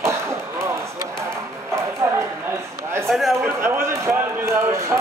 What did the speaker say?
Bro, what happened, man? That's not even nice. I wasn't trying to do that. I was trying.